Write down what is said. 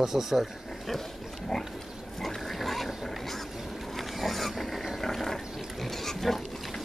Пососать.